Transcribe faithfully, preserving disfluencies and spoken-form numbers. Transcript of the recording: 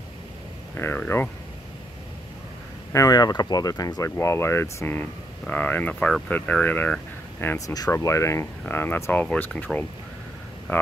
There we go. And we have a couple other things like wall lights and uh, in the fire pit area there, and some shrub lighting, uh, and that's all voice controlled.